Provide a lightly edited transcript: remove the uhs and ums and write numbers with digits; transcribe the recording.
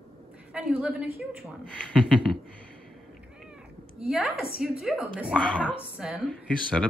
And you live in a huge one. Yes, you do. This is a house, Sin. He set up.